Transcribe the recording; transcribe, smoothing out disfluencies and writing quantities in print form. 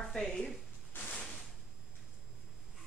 Fave.